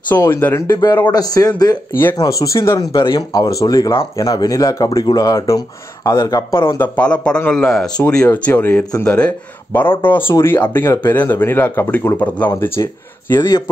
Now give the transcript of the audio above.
So இந்த ரெண்டு பேரோட சேர்ந்து இயக்குனர் சுசீந்திரன் பேரையும் அவர் சொல்லிக்கலாம். ஏன்னா வெண்ணிலா கபடி குழுவாகட்டும், அதற்கப்புறம் வந்த பல படங்களில் சூரியை வச்சு அவர் எடுத்திருந்தார். பரோட்டா சூரி அப்படிங்கிற பேர் அந்த வெண்ணிலா கபடி குழு படத்தில் தான் வந்துச்சு. எது எப்படி.